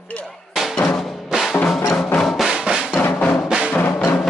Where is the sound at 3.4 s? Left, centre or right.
Centre.